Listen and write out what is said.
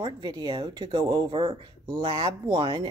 Short video to go over Lab 1.